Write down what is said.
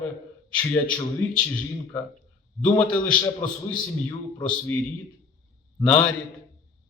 Що я чоловік чи жінка, думати лише про свою сім'ю, про свій рід, нарід.